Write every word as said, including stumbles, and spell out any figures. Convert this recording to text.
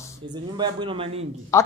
Izi nyumba yabwino maningi.